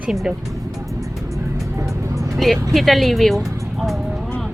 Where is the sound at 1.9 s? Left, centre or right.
Right.